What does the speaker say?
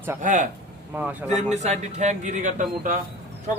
হ্যাঁ। মাশাআল্লাহ। যেমনি সাইডে ঠ্যাং গিরিগাটটা মোটা।